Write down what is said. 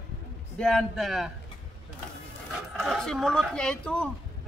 Dan fungsi mulutnya itu.